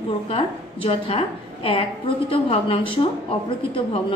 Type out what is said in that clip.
প্রকার, যথা ১. প্রকৃত ভগ্নাংশ, অপ্রকৃত ভগ্নাংশ।